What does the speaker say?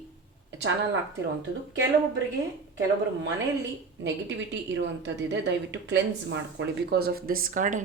Channel ಆಗ್ತಿರುವಂಥದ್ದು. ಕೆಲವೊಬ್ಬರಿಗೆ, ಕೆಲವೊಬ್ಬರ ಮನೆಯಲ್ಲಿ negativity ಇರುವಂಥದ್ದಿದೆ. ದಯವಿಟ್ಟು ಕ್ಲೆನ್ಸ್ ಮಾಡ್ಕೊಳ್ಳಿ because of this card.